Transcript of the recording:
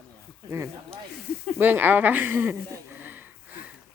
นั่น เบิ่งเอาค่ะ